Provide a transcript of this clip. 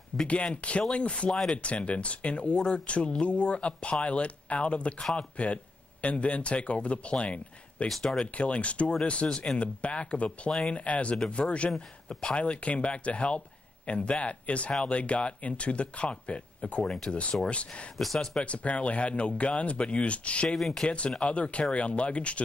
Began killing flight attendants in order to lure a pilot out of the cockpit and then take over the plane. They started killing stewardesses in the back of a plane as a diversion. The pilot came back to help, and that is how they got into the cockpit, according to the source. The suspects apparently had no guns, but used shaving kits and other carry-on luggage to